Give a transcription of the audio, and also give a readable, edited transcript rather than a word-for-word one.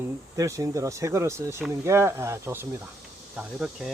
될 수 있는 대로 새 거를 쓰시는 게 좋습니다. 자, 이렇게.